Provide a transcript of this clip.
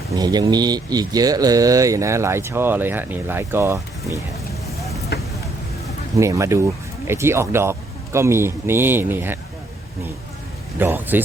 นี่ยังมีอีกเยอะเลยนะ หลายช่อเลยฮะนี่หลายกอนี่ฮะ เนี่ยมาดูไอ้ที่ออกดอกก็มีนี่นี่ฮะ นี่ ดอก